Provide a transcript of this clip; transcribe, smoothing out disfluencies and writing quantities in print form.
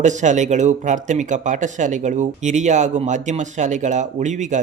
ಪ್ರೌಢಶಾಲೆಗಳು, ಪ್ರಾಥಮಿಕ ಪಾಠಶಾಲೆಗಳು, ಹಿರಿಯ ಹಾಗೂ ಮಾಧ್ಯಮ ಶಾಲೆಗಳ ಉಳಿವಿಗಾಗಿ.